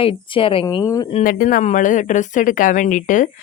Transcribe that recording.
കഴിച്ചിറങ്ങി. എന്നിട്ട് നമ്മൾ ഡ്രസ്സ് എടുക്കാൻ വേണ്ടിയിട്ട്.